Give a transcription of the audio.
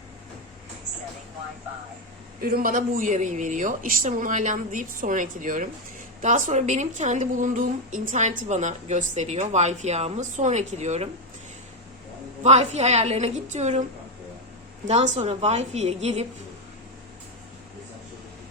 Setting Wi-Fi. Ürün bana bu uyarıyı veriyor. İşlem onaylandı deyip sonraki diyorum. Daha sonra benim kendi bulunduğum interneti bana gösteriyor. Wi-Fi ağımı. Sonraki diyorum. Wi-Fi ayarlarına git diyorum. Daha sonra Wi-Fi'ye gelip